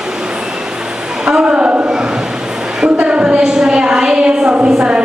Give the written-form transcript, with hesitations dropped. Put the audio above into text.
ಅವರು ಉತ್ತರ ಪ್ರದೇಶದಲ್ಲಿ IAS officer.